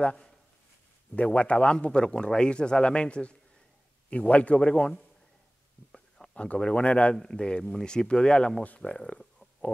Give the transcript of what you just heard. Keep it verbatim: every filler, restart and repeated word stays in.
De Huatabampo, pero con raíces alamenses, igual que Obregón, aunque Obregón era del municipio de Álamos.